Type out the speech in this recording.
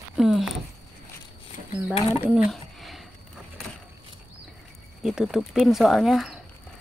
Nih, keren banget ini. Ditutupin soalnya.